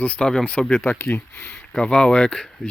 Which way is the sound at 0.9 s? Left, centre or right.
Left.